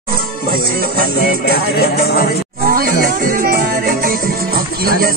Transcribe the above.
बचपन प्यार तोर एक बार के।